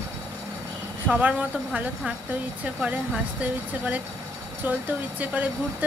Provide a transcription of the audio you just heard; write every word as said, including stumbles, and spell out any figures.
সবার মতো ভালো থাকতেও ইচ্ছে করে, হাসতেও ইচ্ছে করে, চলতেও ইচ্ছে করে, ঘুরতেও।